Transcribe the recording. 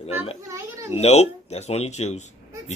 Nope. That's one you choose.